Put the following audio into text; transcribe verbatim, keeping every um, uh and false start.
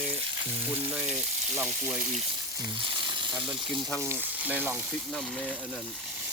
อืม คุณในร่องกล้วยอีก อืม ถ้ามันกินทั้งในร่องพริกน้ำในอันนั้น